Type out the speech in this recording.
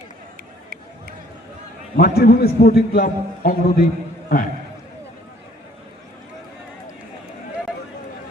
Matribhumi sporting club Agradwip 1।